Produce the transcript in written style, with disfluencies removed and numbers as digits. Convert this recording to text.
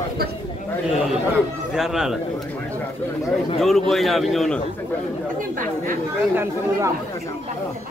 Ziar naa la. Ñëwlu Boy Niang bi ñëw na.